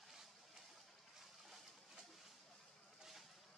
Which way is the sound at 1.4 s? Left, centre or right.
Centre.